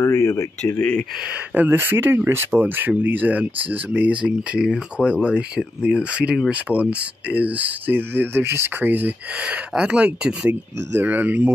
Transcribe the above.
Of activity, and the feeding response from these ants is amazing too. Quite like it. The feeding response is they're just crazy. I'd like to think that they're more.